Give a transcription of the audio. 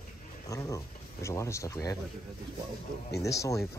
I don't know. There's a lot of stuff we haven't. I mean, this is only